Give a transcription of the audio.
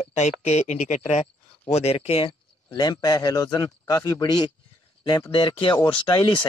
Type के indicator है वो दे रखे हैं। लैंप है हेलोजन, काफ़ी बड़ी लैंप दे रखी है और स्टाइलिश है।